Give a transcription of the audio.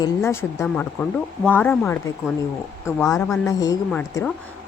ಎಲ್ಲ ಶುದ್ಧ ಮಾಡಿಕೊಂಡು ವಾರ ಮಾಡಬೇಕು. ನೀವು ವಾರವನ್ನು ಹೇಗೆ ಮಾಡ್ತೀರೋ.